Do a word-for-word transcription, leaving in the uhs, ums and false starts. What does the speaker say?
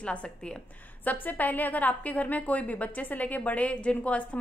ला सकती है। सबसे पहले अगर आपके घर में कोई भी बच्चे से लेके बड़े जिनको अस्थमा।